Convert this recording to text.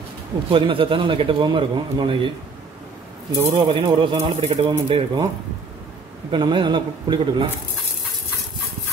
உப்பு அதிகமாக சேர்த்தா நல்லா கெட்டு போகாமல் இருக்கும். ரொம்ப நாளைக்கு இந்த உருவா பார்த்திங்கன்னா ஒரு வருஷம் நாள் இப்படி கெட்டு போகாமல் அப்படியே இருக்கும். இப்போ நம்ம நல்லா புளி கொட்டுக்கலாம்.